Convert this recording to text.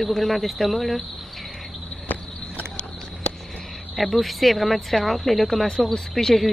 Brûlement d'estomac, là. La bouffe ici est vraiment différente, mais là, comme à soir au souper, j'ai réussi.